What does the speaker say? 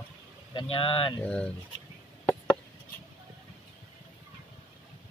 Ganyan. Yan.